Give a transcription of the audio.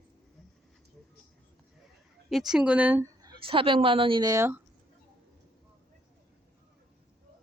이 친구는 400만 원이네요.